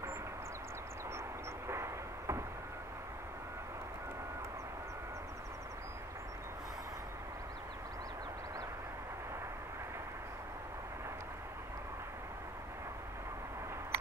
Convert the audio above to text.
(no speech)